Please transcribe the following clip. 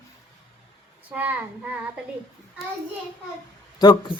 छान. हा, आता लिह. तो.